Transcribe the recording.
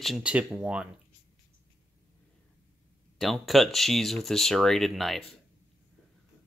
Kitchen tip 1. Don't cut cheese with a serrated knife.